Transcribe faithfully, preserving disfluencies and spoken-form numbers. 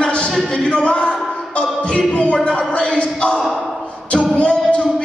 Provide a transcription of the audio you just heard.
Not shifted. You know why? Uh, people were not raised up to want to be.